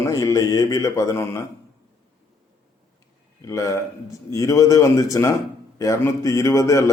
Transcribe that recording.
இல்லை ஏபியில் 11, இல்லை 20 வந்துச்சுன்னா 220 அல்லது.